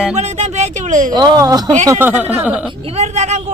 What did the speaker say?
உங்களுக்கு தான் பேச்சு விழுது. ஓ. இவர் தான்.